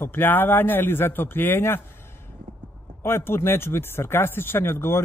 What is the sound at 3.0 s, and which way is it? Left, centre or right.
Speech, left.